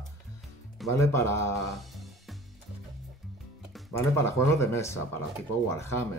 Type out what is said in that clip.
¿Vale? Para juegos de mesa, para tipo Warhammer.